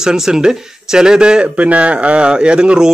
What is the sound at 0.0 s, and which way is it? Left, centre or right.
Speech, centre.